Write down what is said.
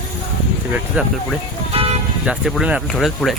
ते भेटतील आपल्याला पुढे, जास्त पुढे नाही, आपल्या थोड्याच पुढे.